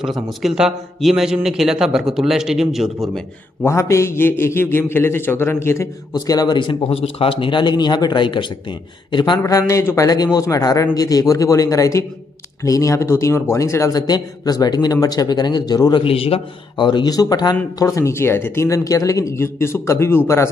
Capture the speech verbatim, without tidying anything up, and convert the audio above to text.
थोड़ा सा मुश्किल था। ये मैच उन्होंने खेला था बरकतुल्ला स्टेडियम जोधपुर में, वहाँ पे ये एक ही गेम खेले थे, चौदह रन किए थे। उसके अलावा रिसेंट पहुंच कुछ खास नहीं रहा, लेकिन यहाँ पे ट्राई कर सकते हैं। इरफान पठान ने जो पहला गेम हुआ उसमें अठारह रन किए थे, एक ओवर की बॉलिंग कराई थी, लेकिन यहाँ पे दो तीन ओवर बॉलिंग से डाल सकते हैं, प्लस बैटिंग भी नंबर छः पे करेंगे तो जरूर रख लीजिएगा। और यूसुफ पठान थोड़ा सा नीचे आए थे, तीन रन किया था, लेकिन यूसुफ कभी भी ऊपर आ।